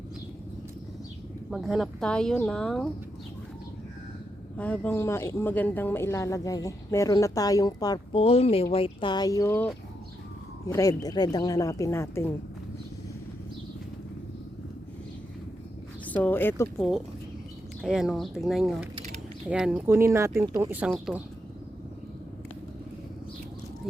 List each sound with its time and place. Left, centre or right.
1.5 s speech: centre
4.5 s speech: centre
16.0 s speech: centre